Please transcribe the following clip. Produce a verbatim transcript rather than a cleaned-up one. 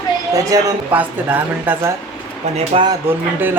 त्याच्यानंतर पाच ते दहा मिनिटाचा, पण हे पहा, दोन मिनिटं.